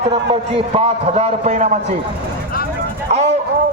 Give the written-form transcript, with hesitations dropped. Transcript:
नंबरची 5000 रुपये इनामाची. अहो.